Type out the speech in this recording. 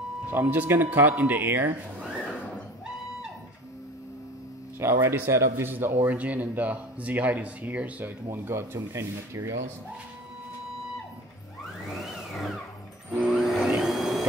So I'm just gonna cut in the air. So I already set up, this is the origin and the Z height is here, so it won't go to any materials.